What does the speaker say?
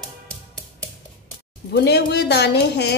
भुने हुए दाने हैं।